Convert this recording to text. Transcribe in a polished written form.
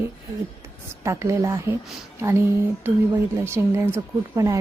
टाकलेलं आहे. आणि तुम्ही बघितलं, शेंगदाण्याचं कूट पण ॲड.